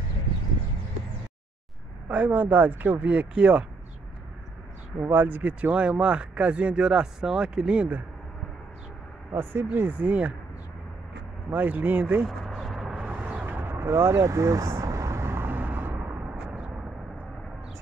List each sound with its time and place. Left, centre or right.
2.0 s speech: centre
4.9 s speech: right
9.3 s speech: right
11.5 s speech: right
12.3 s vehicle: centre